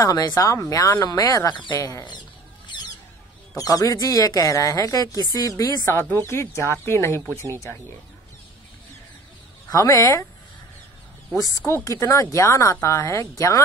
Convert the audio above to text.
हमेशा म्यान में रखते हैं। तो कबीर जी ये कह रहे हैं कि किसी भी साधु की जाति नहीं पूछनी चाहिए। हमें उसको कितना ज्ञान आता है, ज्ञान।